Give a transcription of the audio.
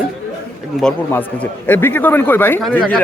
একদম ভরপুর মাছ কিনছে। বিক্রি করবেন কই ভাই?